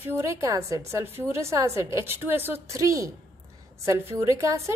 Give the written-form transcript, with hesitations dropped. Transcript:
Sulfuric acid, sulfurous acid, H2SO3. Sulfuric acid.